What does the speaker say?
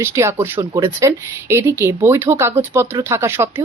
দৃষ্টি আকর্ষণ করেছেন। এদিকে বৈধ কাগজপত্র থাকা সত্ত্বেও।